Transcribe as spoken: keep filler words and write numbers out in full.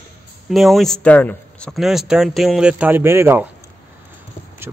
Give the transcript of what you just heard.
Neon externo. Só que o neon externo tem um detalhe bem legal. Deixa eu